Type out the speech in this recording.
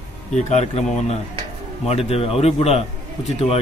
ಈ ಕಾರ್ಯಕ್ರಮವನ್ನು ಮಾಡಿದ್ದೇವೆ. ಅವರಿಗೂ ಕೂಡ ಉಚಿತವಾಗಿ.